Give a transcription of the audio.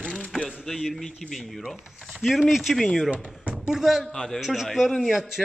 Bunun fiyatı da 22.000 euro. 22.000 euro. Burada KDV çocukların yatacağı.